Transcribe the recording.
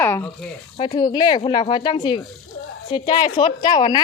โอเค ข่อยถือเลขพุ่นละข่อยจังสิจ่ายสดเจ้าอะนะ